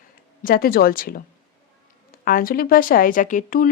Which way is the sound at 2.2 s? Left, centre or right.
Left.